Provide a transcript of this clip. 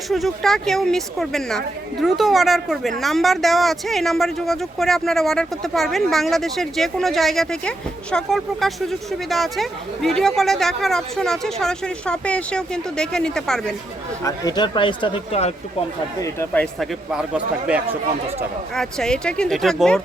সুযোগটা কেউ মিস করবেন না, দ্রুত অর্ডার করবেন। নাম্বার দেওয়া আছে, এই নাম্বারে যোগাযোগ করে আপনারা অর্ডার করতে পারবেন। বাংলাদেশের যে কোনো জায়গা থেকে সকল প্রকার সুযোগ সুবিধা আছে। ভিডিও কলে দেখার অপশন আছে, সরাসরি শপে এসেও কিন্তু দেখে নিতে পারবেন। আর এটার প্রাইসটা একটু আর একটু কম থাকবে। এটার প্রাইস থাকে পার গজ থাকবে 150 টাকা। আচ্ছা, এটা কিন্তু থাকবে। এটার বহর।